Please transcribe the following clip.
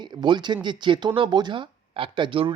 বলছেন যে চেতনা বোঝা একটা জরুরি।